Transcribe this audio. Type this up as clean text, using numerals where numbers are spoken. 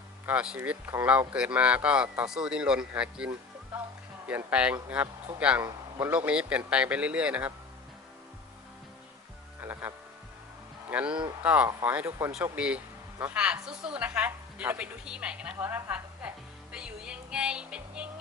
ก็ชีวิตของเราเกิดมาก็ต่อสู้ดิ้นรนหากิน ถูกต้องค่ะ เปลี่ยนแปลงนะครับ ทุกอย่างบนโลกนี้เปลี่ยนแปลงไปเรื่อยๆนะครับเอาละครับ งั้นก็ขอให้ทุกคนโชคดีเนาะ ค่ะสู้ๆนะคะ เดี๋ยวเราไปดูที่ใหม่กันนะคะว่าเราพากับพี่ไก่ไปอยู่ยังไงเป็นยัง